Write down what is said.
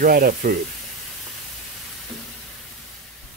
Dried up food.